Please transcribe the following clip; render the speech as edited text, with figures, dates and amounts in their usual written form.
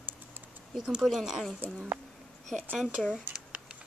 You can put in anything now. Hit enter.